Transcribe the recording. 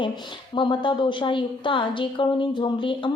Mamata दोषायुक्ता जी कळूनी झोंबली.